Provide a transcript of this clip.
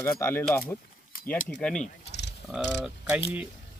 भागात आलेलो आहोत. या ठिकाणी काही